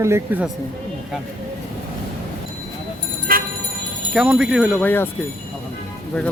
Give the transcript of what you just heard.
Leg piece আছে। কেমন বিক্রি হলো ভাই আজকে?